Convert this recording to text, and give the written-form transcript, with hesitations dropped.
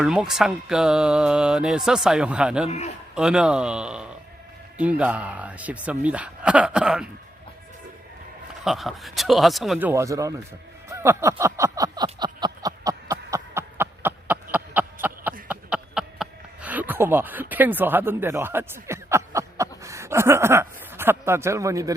골목 상권에서 사용하는 언어인가 싶습니다. 저 하상은 좀 와서라면서. 고마 평소 하던 대로 하지. 아따 젊은이들.